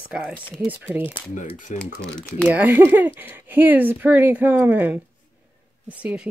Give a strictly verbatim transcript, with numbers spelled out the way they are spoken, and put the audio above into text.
Guy, so he's pretty. That same color too. Yeah, he is pretty common. Let's see if he.